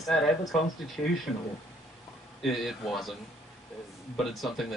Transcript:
That ever constitutional? It wasn't, but it's something that.